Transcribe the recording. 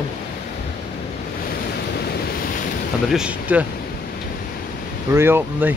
And they've just reopened the